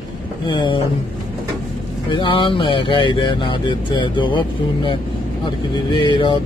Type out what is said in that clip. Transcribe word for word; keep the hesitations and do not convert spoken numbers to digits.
Um, bij het aanrijden naar dit uh, dorp, toen uh, had ik het idee dat